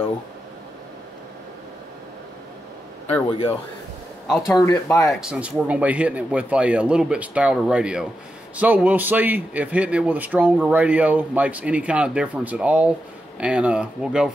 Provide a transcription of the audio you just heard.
There we go. I'll turn it back since we're going to be hitting it with a little bit stouter radio. So we'll see if hitting it with a stronger radio makes any kind of difference at all, and we'll go.